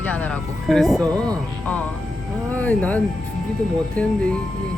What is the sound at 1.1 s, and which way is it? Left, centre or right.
Speech, centre.